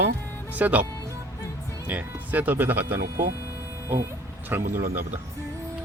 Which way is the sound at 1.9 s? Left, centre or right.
Centre.